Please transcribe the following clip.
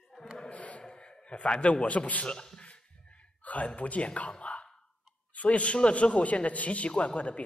反正我是不吃，很不健康啊。所以吃了之后，现在奇奇怪怪的病。